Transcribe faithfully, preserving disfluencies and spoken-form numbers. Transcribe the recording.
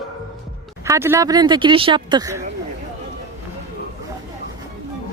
Hadi labirente giriş yaptık.